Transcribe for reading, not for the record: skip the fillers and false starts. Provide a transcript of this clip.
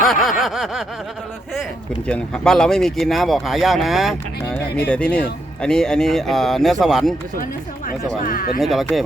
จระเข้ คุณเชียงบ้านเราไม่มีกินนะบอกหายากนะมีแต่ที่นี่ อันนี้เนื้อสวรรค์ เนื้อสวรรค์เป็นเนื้อจระเข้。